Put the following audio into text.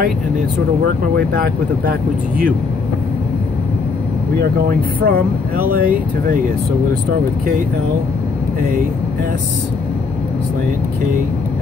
And then sort of work my way back with a backwards U. We are going from LA to Vegas. So we're going to start with KLAS slant